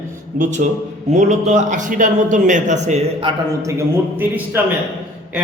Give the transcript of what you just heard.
বুঝছো? মূলত 80টার মতন ম্যাথ আছে, 58 থেকে মোট 30টা ম্যাথ।